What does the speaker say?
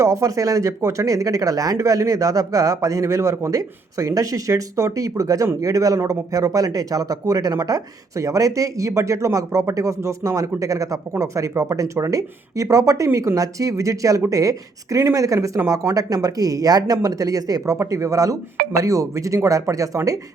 Offer sale అని చెప్పుకోవచ్చండి. ఎందుకంటే ఇక్కడ ల్యాండ్ వాల్యూని దాదాపుగా 15,000 వరకు ఉంది. So industry sheds తోటి ఇప్పుడు గజం 7,130 రూపాయలు అంటే చాలా తక్కువ రేట్ అనమాట. సో ఎవరైతే ఈ బడ్జెట్లో మాకు ప్రాపర్టీ కోసం చూస్తున్నాం అనుకుంటే కనుక తప్పకుండా ఒకసారి ఈ ప్రాపర్టీని చూడండి. ఈ ప్రాపర్టీ మీకు నచ్చి విజిట్ చేయాలనుకుంటే స్క్రీన్ మీద కనిపిస్తున్న మా కాంటాక్ట్ నెంబర్కి యాడ్ నెంబర్ని తెలియజేస్తే ప్రాపర్టీ వివరాలు మరియు విజిటింగ్ కూడా ఏర్పాటు చేస్తామండి.